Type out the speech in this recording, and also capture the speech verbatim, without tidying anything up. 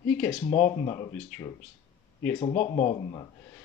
He gets more than that of his troops. He gets a lot more than that.